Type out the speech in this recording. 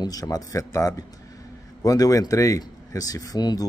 Chamado FETAB. Quando eu entrei, esse fundo